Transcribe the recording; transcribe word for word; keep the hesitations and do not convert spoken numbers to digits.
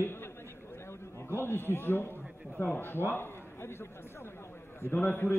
En grande discussion pour faire leur choix. Et dans la foulée,